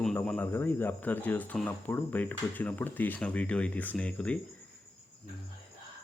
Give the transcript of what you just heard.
ఉండమన్నారు కదా, ఇది అబ్జర్వ్ చేస్తున్నప్పుడు బయటకు వచ్చినప్పుడు తీసిన వీడియో ఇది స్నేక్ది.